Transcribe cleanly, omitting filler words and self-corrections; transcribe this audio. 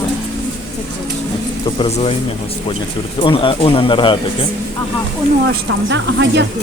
Це точно. Хто призиває ім'я Господнє, он енергетики. Ага, воно аж там, да? Ага, дякую.